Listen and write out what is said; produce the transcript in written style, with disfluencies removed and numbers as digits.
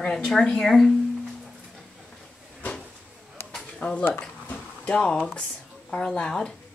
We're going to turn here. Oh, look, dogs are allowed.